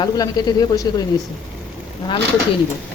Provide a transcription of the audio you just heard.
আলুগুলো আমি কেটে ধুয়ে পরিষ্কার করে নিয়েছি। এখন আলু কষিয়ে নিব।